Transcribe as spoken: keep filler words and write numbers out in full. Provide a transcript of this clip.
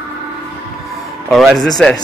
Alright, is this it?